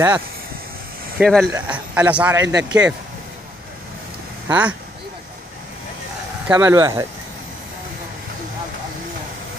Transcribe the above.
هاك كيف الأسعار عندك كيف؟ ها؟ كم الواحد؟